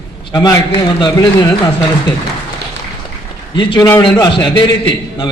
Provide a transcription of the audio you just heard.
ಶ್ರಮ ಹಾಕಿ ಒಂದು ಅಭಿನಂದನೆಯನ್ನು ನಾನು ಸಲ್ಲಿಸ್ತೇನೆ. ಈ ಚುನಾವಣೆಯಲ್ಲೂ ಅಷ್ಟೇ, ಅದೇ ರೀತಿ ನಾವು.